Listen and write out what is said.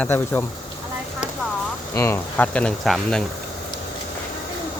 ท่านผู้ชม อะไรพัดหรอ พัดกัน131